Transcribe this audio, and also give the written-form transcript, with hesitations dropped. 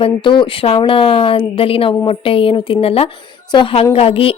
ಬಂತು. ಶ್ರಾವಣದಲ್ಲಿ ನಾವು ಮೊಟ್ಟೆ ಏನು ತಿನ್ನಲ್ಲ. ಸೊ ಹಾಗಾಗಿ.